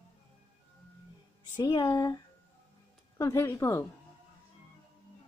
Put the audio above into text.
See ya. Come on, play with your ball.